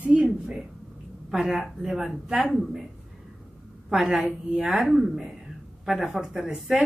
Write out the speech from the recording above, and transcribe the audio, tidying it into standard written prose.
Sirve para levantarme, para guiarme, para fortalecerme.